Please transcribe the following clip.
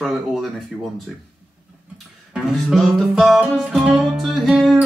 Throw it all in if you want to. He's loved a farmer's daughter here.